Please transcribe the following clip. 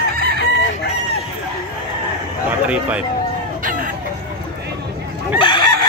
Mga 3.5.